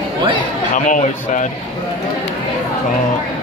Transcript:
What? I'm always sad.